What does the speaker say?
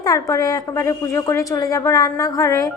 তারপরে একেবারে পুজো করে চলে যাব রান্নাঘরে।